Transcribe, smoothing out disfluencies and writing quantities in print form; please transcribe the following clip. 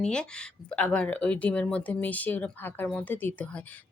নিয়ে আবার ওই ডিমের মধ্যে মিশিয়ে ওগুলো ফাঁকার মধ্যে দিতে হয়।